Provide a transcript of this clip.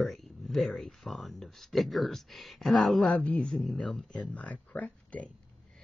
Very, very fond of stickers, and I love using them in my crafting.